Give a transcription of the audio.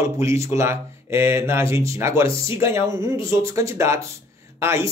Político lá na Argentina. Agora, se ganhar um dos outros candidatos, aí